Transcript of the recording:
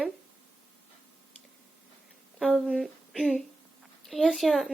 Сейчас я.